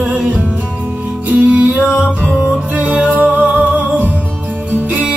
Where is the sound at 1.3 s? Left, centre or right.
Right.